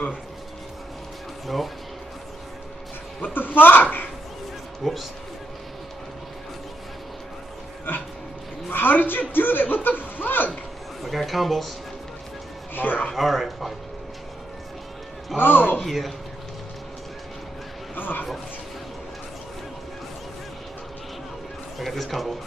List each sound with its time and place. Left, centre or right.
3.2 s speech: left
4.8 s speech: centre
8.6 s a woman's voice: left
11.0 s a man's voice: centre
12.7 s speech: left
13.1 s a man's voice: centre
15.3 s a man's voice: left
15.8 s a man's voice: centre
17.9 s a sound: left
21.7 s a man's voice: centre